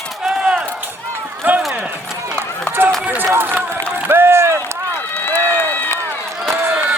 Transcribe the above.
Koniec! Bernard! Bernard!